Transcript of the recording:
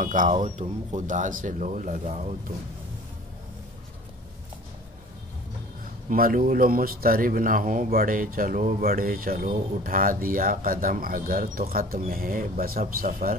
चमकाओ तुम, खुदा से लो लगाओ तुम। मलूल मुज़्तरिब न हो, बढ़े चलो बढ़े चलो, उठा दिया कदम अगर तो ख़त्म है बस अब सफ़र।